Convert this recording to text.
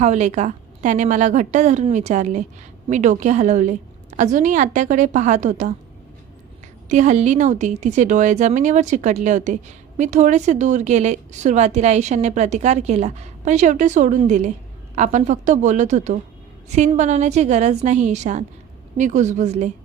दुखावले का? त्याने मला घट्ट धरून विचारले. मी डोके हलवले. अजूनही आत्याकडे पाहत होता. ती हलली नव्हती. तिचे डोळे जमिनीवर चिकटले होते. मी थोडेसे दूर गेले. सुरुवातीला ईशानने प्रतिकार केला, पण शेवटी सोडून दिले. आपण फक्त बोलत होतो. सीन बनवण्याची गरज नाही ईशान, मी कुजबुजले.